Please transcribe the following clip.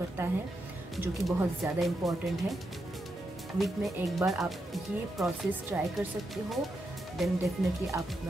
करता है, जो कि बहुत ज़्यादा इम्पॉर्टेंट है। वीक में एक बार आप ये प्रोसेस ट्राई कर सकते हो, then definitely आप अपना।